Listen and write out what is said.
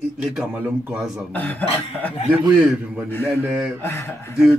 Ligama lomgwaza mina libuyephi mbonini? And do you